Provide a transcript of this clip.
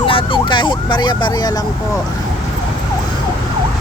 Natin kahit barya-barya lang po.